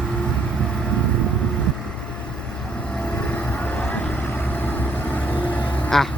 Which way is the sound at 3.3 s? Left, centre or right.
Centre.